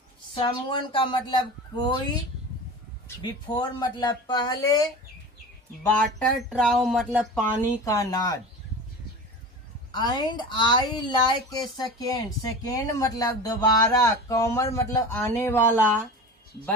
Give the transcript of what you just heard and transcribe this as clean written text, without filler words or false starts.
Someone का मतलब कोई, बिफोर मतलब पहले, वाटर ट्राउ मतलब पानी का नाद। And I like a second, second मतलब दोबारा, कॉमर मतलब आने वाला।